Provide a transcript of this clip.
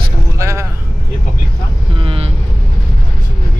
School है। ये public था।